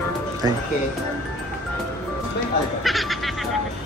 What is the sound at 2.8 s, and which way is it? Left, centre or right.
Music, centre.